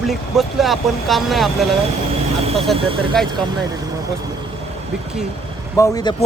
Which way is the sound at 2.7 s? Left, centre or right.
Centre.